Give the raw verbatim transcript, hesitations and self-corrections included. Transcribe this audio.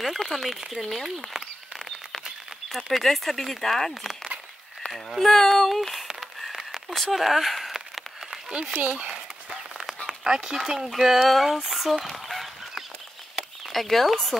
Vendo que ela tá meio que tremendo? Tá perdendo a estabilidade. Ah. Não! Vou chorar. Enfim. Aqui tem ganso. É ganso?